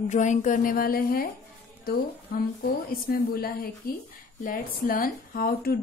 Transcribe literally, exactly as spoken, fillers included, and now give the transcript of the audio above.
Drawing करने वाले हैं। तो हमको इसमें बोला है कि let's learn how to.